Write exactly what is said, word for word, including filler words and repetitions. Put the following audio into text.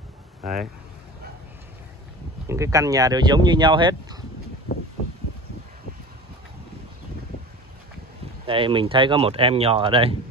Đấy. Những cái căn nhà đều giống như nhau hết. Đây mình thấy có một em nhỏ ở đây.